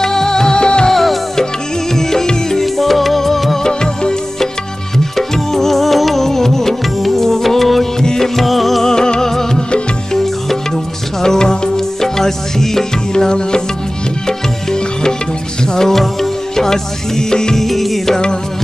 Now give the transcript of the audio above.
Ima, o ima, kham nung sawa asilam, kham nung sawa asilam.